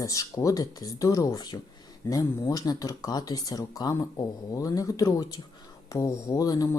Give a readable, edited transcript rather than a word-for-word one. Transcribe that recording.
Зашкодити здоров'ю. Не можна торкатися руками оголених дротів. По оголеному.